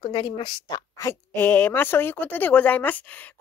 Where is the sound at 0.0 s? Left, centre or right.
Left.